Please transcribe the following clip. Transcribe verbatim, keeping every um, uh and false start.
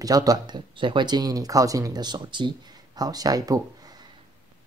比较短的，所以会建议你靠近你的手机。好，下一步。